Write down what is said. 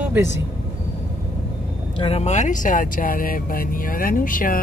Busy. और हमारे साथ जा रहे हैं बनी और अनुषा।